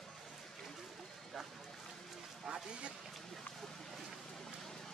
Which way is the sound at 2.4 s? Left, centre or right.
Right.